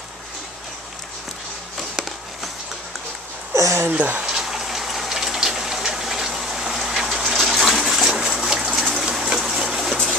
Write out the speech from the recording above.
And.